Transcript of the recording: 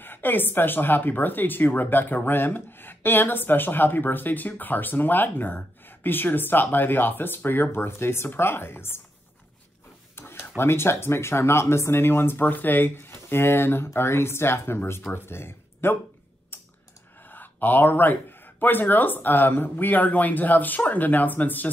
A special happy birthday to Rebecca Rim, and a special happy birthday to Carson Wagner. Be sure to stop by the office for your birthday surprise. Let me check to make sure I'm not missing anyone's birthday in, or any staff member's birthday. Nope. All right, boys and girls, we are going to have shortened announcements just